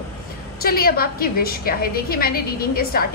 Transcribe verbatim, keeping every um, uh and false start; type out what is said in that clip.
चलिए अब आपकी विश क्या है। देखिए मैंने रीडिंग के स्टार्टिंग।